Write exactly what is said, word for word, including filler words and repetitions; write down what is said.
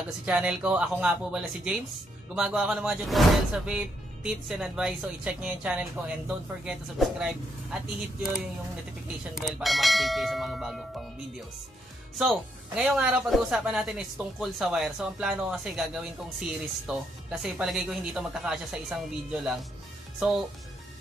Sa channel ko, ako nga po pala si James. Gumagawa ako ng mga tutorial sa vape, tips and advice. So i-check nyo yung channel ko and don't forget to subscribe at i-hit nyo yung, yung notification bell para ma-update kayo sa mga bago pang videos. So, ngayong araw pag-uusapan natin is tungkol sa wire. So, ang plano kasi gagawin kong series to. Kasi palagay ko hindi to magkakasya sa isang video lang. So,